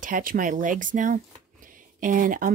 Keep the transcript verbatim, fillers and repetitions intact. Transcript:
Attach my legs now, and I'm